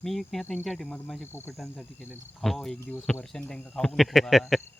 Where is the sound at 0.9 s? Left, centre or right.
Centre.